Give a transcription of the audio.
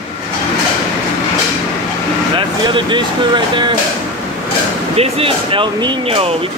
That's the other dish crew right there. This is El Nino. We